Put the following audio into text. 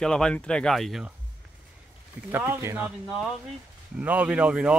Que ela vai entregar aí, ó. Aqui tá pequeno. 999 999.